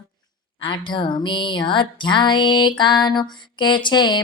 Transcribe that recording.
આઠમે અધ્યાયે કાનો કે છે.